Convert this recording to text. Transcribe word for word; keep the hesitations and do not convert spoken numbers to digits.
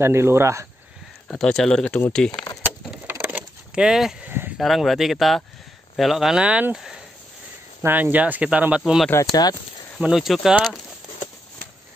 Candi Lurah atau jalur Kedungudi. Oke, sekarang berarti kita belok kanan, nanjak sekitar empat puluh lima derajat menuju ke